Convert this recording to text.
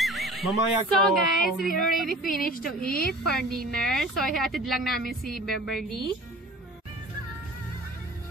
Mamaya ko. So guys, we already finished to eat for dinner. So ihatid lang namin si Beverly.